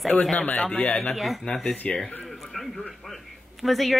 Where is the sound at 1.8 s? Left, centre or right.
Left.